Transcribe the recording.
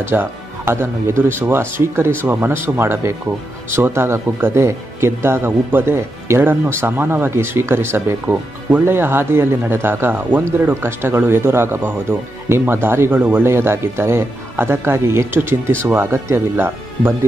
ಅದನ್ನು ಎದುರಿಸುವ, ಸ್ವೀಕರಿಸುವ ಮನಸ್ಸು ಮಾಡಬೇಕು. ಸೋತಾಗ ಕುಗ್ಗದೆ, ಗೆದ್ದಾಗ ಉಬ್ಬದೆ ಎರಡನ್ನೂ ಸಮಾನವಾಗಿ ಸ್ವೀಕರಿಸಬೇಕು. ಒಳ್ಳೆಯ ಹಾದಿಯಲ್ಲಿ ನಡೆದಾಗ ಒಂದೆರಡು ಕಷ್ಟಗಳು ಎದುರಾಗಬಹುದು. ನಿಮ್ಮ ದಾರಿಗಳು ಒಳ್ಳೆಯದಾಗಿದ್ದರೆ ಅದಕ್ಕಾಗಿ ಹೆಚ್ಚು ಚಿಂತಿಸುವ ಅಗತ್ಯವಿಲ್ಲ. ಬಂದಿ.